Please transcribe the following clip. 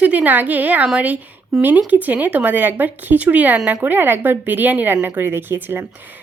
কিছুদিন আগে আমার এই মিনি কিচেনে তোমাদের একবার খিচুড়ি রান্না করে আর একবার বিরিয়ানি রান্না করে দেখিয়েছিলাম।